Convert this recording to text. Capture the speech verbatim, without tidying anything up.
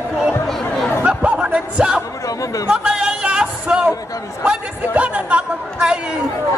Mepɔ hɔ ne kyɛw, wɔma yɛn yɛ aso, wɔde sika nenam ayi.